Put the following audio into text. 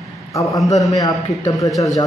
अब अंदर में आपकी टेम्परेचर ज़्यादा।